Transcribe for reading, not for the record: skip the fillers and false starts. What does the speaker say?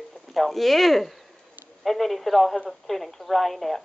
To tell. Yeah. And then he said, oh, his is turning to rain out.